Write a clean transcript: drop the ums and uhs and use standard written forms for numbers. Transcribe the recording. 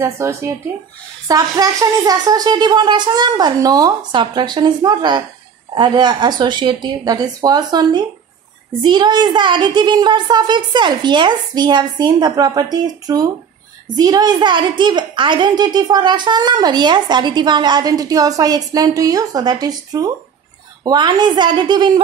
Associative. Subtraction is associative on rational number. No, subtraction is not associative. That is false only. 0 is the additive inverse of itself. Yes, we have seen the property is true. 0 is the additive identity for rational number. Yes, additive identity also I explained to you. So that is true. 1 is additive inverse.